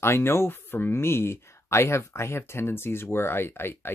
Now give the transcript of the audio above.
I know for me, I have tendencies where I